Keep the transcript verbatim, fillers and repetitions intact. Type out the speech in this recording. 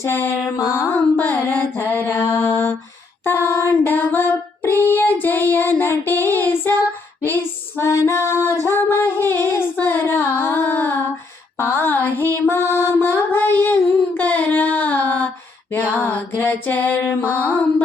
చర్మాంబరధరా తాండవ ప్రియ జయ నటేశ విశ్వనాథ మహేశ్వరా పాహి మామభయంకరా వ్యాఘ్రచర్మాంబ.